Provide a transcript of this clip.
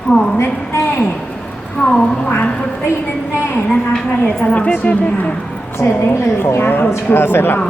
หอมแน่ๆหอมหวาน fruity แน่ๆนะคะ ใครอยากจะลองชิมค่ะ เชิญได้เลยที่ Art School เสร็จละ ของเรา